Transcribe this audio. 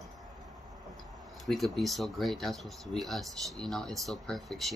We could be so great. That's supposed to be us. You know, it's so perfect. She